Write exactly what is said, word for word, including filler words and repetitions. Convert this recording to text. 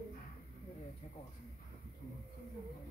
네, 될 것 같습니다.